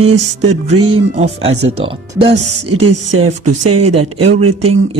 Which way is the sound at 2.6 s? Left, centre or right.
Right.